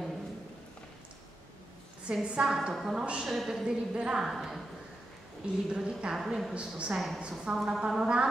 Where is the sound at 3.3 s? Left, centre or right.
Centre.